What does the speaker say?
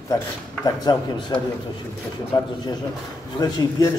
Tak całkiem serio, to się bardzo cieszę. Słuchajcie,